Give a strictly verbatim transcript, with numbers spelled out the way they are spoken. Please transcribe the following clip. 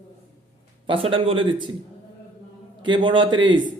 Password আমি বলে দিচ্ছি, কে বড় হাতের এইচ।